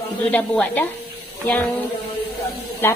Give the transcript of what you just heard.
Zu dah buat dah yang.